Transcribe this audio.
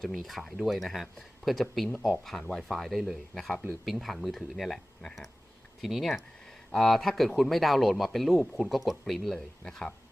จะมีขายด้วยนะฮะ เพื่อจะปริ้นออกผ่าน Wi-Fi ได้เลยนะครับ หรือปริ้นผ่านมือถือเนี่ยแหละนะฮะ ทีนี้เนี่ย ถ้าเกิดคุณไม่ดาวน์โหลดมาเป็นรูป คุณก็กดปริ้นเลยนะครับ